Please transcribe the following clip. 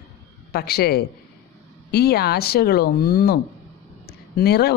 പക്ഷേ ഈ ആശകളൊന്നും